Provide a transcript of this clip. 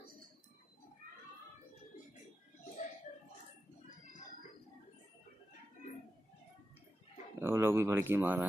वो लोग भी भड़की मार रहे हैं।